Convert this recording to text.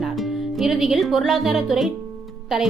இறுதியில் பொருளாதாரத்துறை தலைவர்.